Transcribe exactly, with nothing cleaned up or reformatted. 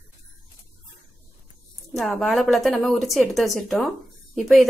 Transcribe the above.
இந்த வாழைப்பழத்தை நம்ம உரித்து எடுத்து வச்சுட்டோம். இப்போ இதை